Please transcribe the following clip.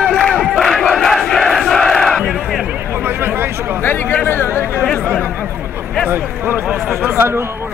الو.